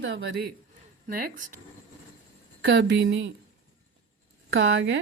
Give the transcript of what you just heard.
Godavari. Next Kabini, Kage.